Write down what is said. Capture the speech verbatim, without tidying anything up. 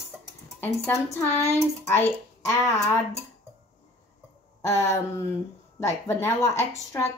And sometimes I add um, like vanilla extract.